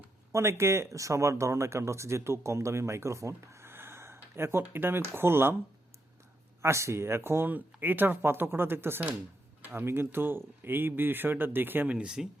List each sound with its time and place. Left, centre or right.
0.3 s speech: right
6.6 s speech: right
11.9 s speech: centre